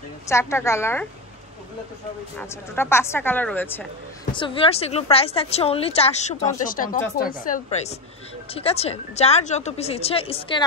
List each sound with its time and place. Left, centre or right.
0.3 s speech: centre
2.3 s speech: centre
4.3 s a woman's voice: centre